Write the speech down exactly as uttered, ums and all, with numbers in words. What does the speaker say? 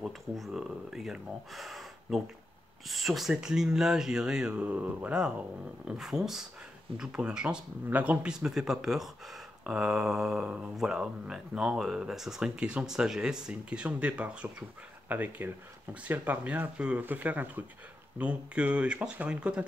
Retrouve euh, également. Donc sur cette ligne-là, je dirais, euh, voilà, on, on fonce. Une toute première chance. La grande piste me fait pas peur. Euh, voilà, maintenant, euh, bah, ça serait une question de sagesse, c'est une question de départ surtout avec elle. Donc si elle part bien, elle peut, peut faire un truc. Donc euh, je pense qu'il y aura une cote.